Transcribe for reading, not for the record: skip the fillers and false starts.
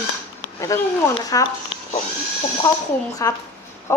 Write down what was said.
ไม่ต้องห่วงนะครับ ผมครอบคลุมครับ